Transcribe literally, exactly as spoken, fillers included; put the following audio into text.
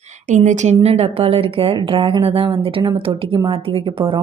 இந்த சின்ன டப்பாவில் இருக்க ட்ராகனை தான் வந்துட்டு நம்ம தொட்டிக்கு மாற்றி வைக்க போகிறோம்.